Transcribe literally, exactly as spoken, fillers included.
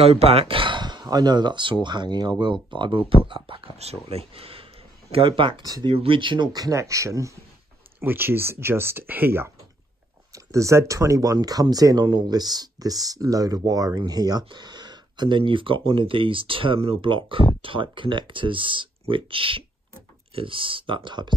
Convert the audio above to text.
Go back, I know that's all hanging, I will, I will put that back up shortly. Go back to the original connection, which is just here. The Z twenty-one comes in on all this, this load of wiring here, and then you've got one of these terminal block type connectors, which is that type of